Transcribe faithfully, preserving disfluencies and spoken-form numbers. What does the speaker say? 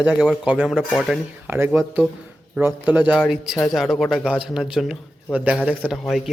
যাক, এবার কবে আমরা পট আনি। আরেকবার তো রথতলা যাওয়ার ইচ্ছা আছে আরও কটা গাছ আনার জন্য, এবার দেখা যাক সেটা হয় কি।